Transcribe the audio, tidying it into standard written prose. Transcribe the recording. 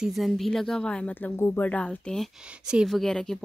Season भी लगा हुआ है, मतलब गोबर डालते हैं सेब वगैरह के।